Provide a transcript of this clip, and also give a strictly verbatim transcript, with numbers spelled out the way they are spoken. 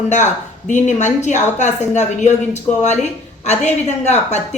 దీన్ని మంచి అవకాశంగా వినియోగించుకోవాలి. అదేవిధంగా పత్తి.